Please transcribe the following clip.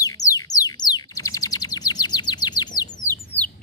(no speech)